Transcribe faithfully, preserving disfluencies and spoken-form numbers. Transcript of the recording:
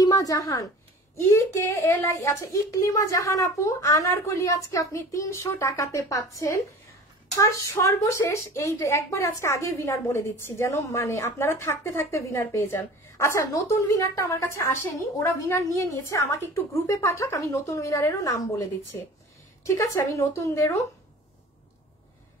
Jahan, E K L I, আচ্ছা ইকলিমা জাহান আপু, আনারকলি আজকে আপনি তিনশো টাকাতে পাচ্ছেন। আর সর্বশেষ এই একবার আজকে আগে উইনার বলে দিচ্ছি, যেন মানে আপনারা থাকতে থাকতে উইনার পেয়ে যান। আচ্ছা, নতুন উইনারটা আমার কাছে আসেনি, ওরা উইনার নিয়ে নিয়েছে, আমাকে একটু গ্রুপে পাঠাক, আমি নতুন উইনারেরও নাম বলে দিচ্ছি, ঠিক আছে? আমি নতুনদেরও